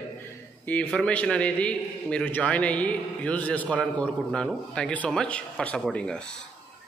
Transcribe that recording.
ఈ ఇన్ఫర్మేషన్ అనేది మీరు జాయిన్ అయ్యి యూజ్ చేసుకోవాలని కోరుకుంటున్నాను. Thank you so much for supporting us.